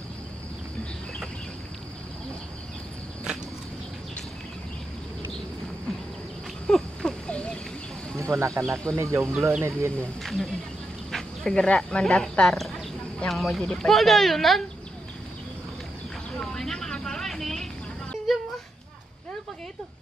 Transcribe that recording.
Ini ponakan aku nih jomblo nih dia nih. Segera mendaftar yang mau jadi pacar. Kok ada ayunan? Pinjam ah. Lalu pakai itu.